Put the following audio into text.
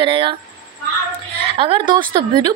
करेगा। अगर दोस्तों वीडियो।